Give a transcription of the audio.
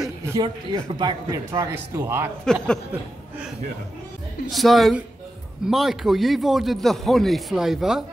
Your back of your truck is too hot. Yeah. So, Michael, you've ordered the honey flavour.